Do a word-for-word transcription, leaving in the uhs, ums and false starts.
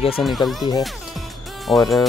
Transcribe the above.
से निकलती है। और।